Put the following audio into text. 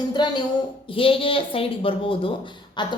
ನೀವು ಹೇಗೆ ಸೈಡಿಗೆ ಬರ್ಬೋದು ಅಥವಾ.